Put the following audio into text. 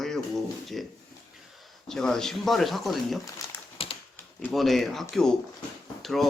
하려고 이제 제가 신발을 샀거든요. 이번에 학교 들어.